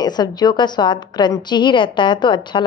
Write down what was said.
सब्जियों का स्वाद क्रंची ही रहता है तो अच्छा।